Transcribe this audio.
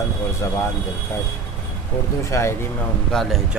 और ज़बान दिलकश। उर्दू शायरी में उनका लहजा।